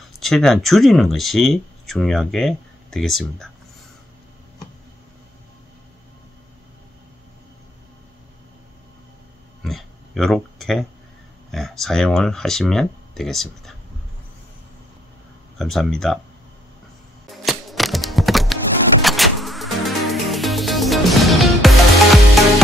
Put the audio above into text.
최대한 줄이는 것이 중요하게 되겠습니다. 네, 이렇게 사용을 하시면 되겠습니다. 감사합니다.